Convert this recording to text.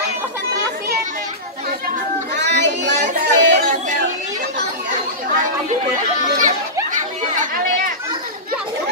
Konsentrasi.